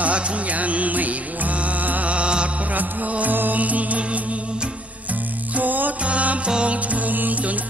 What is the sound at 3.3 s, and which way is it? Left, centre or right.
Music, right.